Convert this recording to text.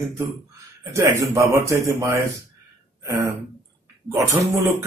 কিন্তু একজন বাবার চাইতে মায়ের গঠনমূলক।